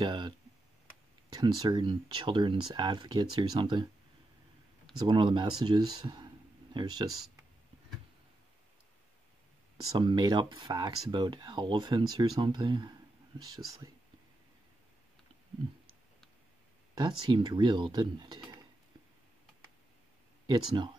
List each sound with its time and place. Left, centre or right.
0.0 s speech: centre
1.3 s speech: centre
5.0 s speech: centre
9.9 s speech: centre
16.9 s speech: centre
20.4 s speech: centre